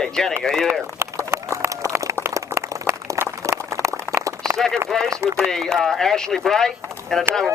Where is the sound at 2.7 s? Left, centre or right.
Right.